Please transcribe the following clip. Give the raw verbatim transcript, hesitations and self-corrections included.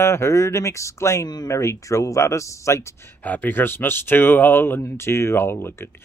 Heard him exclaim ere he drove out of sight, Happy Christmas to all and to all a good.